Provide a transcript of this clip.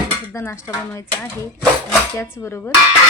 सुद्धा नाश्ता बनवायचा आहे आणि त्याचबरोबर.